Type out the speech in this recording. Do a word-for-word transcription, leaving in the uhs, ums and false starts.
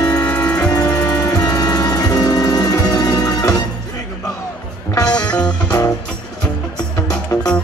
Take 'em all.